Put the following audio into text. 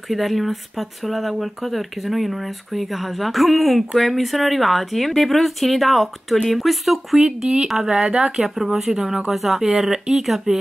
Qui dargli una spazzolata a qualcosa perché sennò io non esco di casa. Comunque mi sono arrivati dei prodottini da Octoly. Questo qui di Aveda, che a proposito è una cosa per i capelli.